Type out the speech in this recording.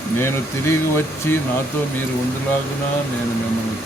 నేను తిరిగి వచ్చి నాతో మీరు ఉండులాగున నేను మిమ్మల్ని.